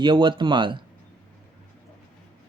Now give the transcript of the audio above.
Yavatmal.